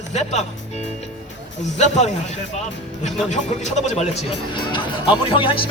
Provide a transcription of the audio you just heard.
제빵. 제빵이야. 넌 형 그렇게 쳐다보지 말랬지. 아무리 형이 한심해.